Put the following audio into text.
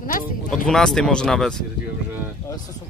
O 12 może nawet. Stwierdziłem, że